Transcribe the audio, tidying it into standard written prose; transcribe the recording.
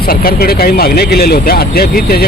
सरकारकडे काही मागण्या केलेल्या होत्या, अद्यापही त्याच्या.